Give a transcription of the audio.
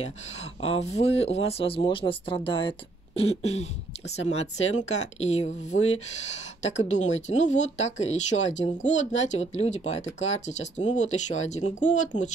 У вас, возможно, страдает самооценка, и вы так и думаете, ну вот так еще один год, знаете, вот люди по этой карте часто, ну вот еще один год,